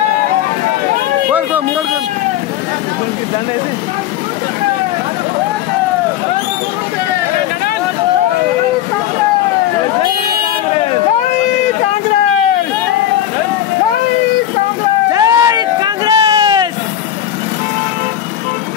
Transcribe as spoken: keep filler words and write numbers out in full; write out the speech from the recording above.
కోరుకో ముంగడుకో. దండ అయితే. జై కాంగ్రెస్! జై కాంగ్రెస్!